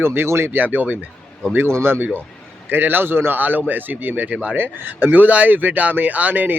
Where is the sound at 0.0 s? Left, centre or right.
Right.